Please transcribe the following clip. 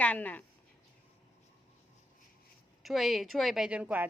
กันน่ะ ช่วยไปจนกว่า